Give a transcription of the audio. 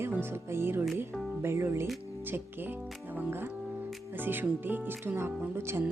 ಒಂದು ಸ್ವಲ್ಪ ಈರುಳ್ಳಿ, ಬೆಳ್ಳುಳ್ಳಿ, ಚಕ್ಕೆ, ಲವಂಗ, ಹಸಿ ಶುಂಠಿ ಇಷ್ಟನ್ನು ಹಾಕ್ಕೊಂಡು ಚೆನ್ನಾಗಿ.